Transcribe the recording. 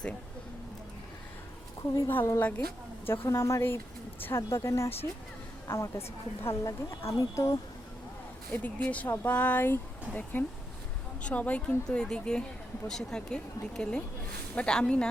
খুবই ভালো লাগে যখন আমার এই ছাদ বাগানে আসি, আমার কাছে খুব ভালো লাগে। আমি তো এদিক দিয়ে সবাই দেখেন, সবাই কিন্তু এদিকে বসে থাকে বিকেলে, বাট আমি না।